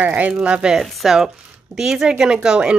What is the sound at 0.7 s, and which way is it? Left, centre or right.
Speech, centre.